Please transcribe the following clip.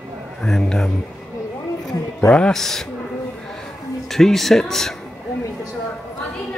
And brass tea sets.